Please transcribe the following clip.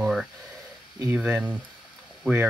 Or even where.